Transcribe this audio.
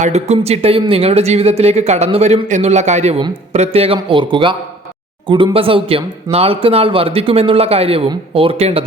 അടുക്കും ചിട്ടയും നിങ്ങളുടെ ജീവിതത്തിലേക്ക് കടന്നുവരും എന്നുള്ള കാര്യവും പ്രത്യേകം ഓർക്കുക. കുടുംബസൗഖ്യം നാൾക്ക് നാൾ വർദ്ധിക്കുമെന്നുള്ള കാര്യവും ഓർക്കേണ്ടതാണ്.